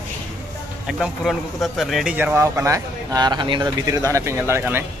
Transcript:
ᱮᱠᱫᱚᱢ ᱯᱩᱨᱟᱹ ᱱᱩᱠᱩ ᱠᱚᱫᱚ ᱨᱮᱰᱤ ᱡᱟᱨᱣᱟ ᱠᱟᱱᱟ᱾ ᱟᱨ ᱦᱟᱱᱤ ᱚᱸᱰᱮ ᱫᱚ ᱵᱷᱤᱛᱨᱤ ᱨᱮᱫᱚ ᱦᱟᱱᱮ ᱯᱮ ᱧᱮᱞ ᱫᱟᱲᱮᱭᱟᱜ ᱠᱟᱱᱟ᱾